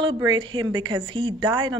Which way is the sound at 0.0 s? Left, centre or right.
Centre.